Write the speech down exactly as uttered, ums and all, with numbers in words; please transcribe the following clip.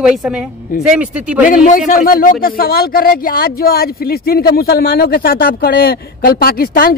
वही समय है, सेम स्थिति बनी है, लेकिन मोहित शर्मा, लोग तो सवाल कर रहे हैं कि आज जो आज फिलिस्तीन के मुसलमानों के साथ आप खड़े हैं, कल पाकिस्तान।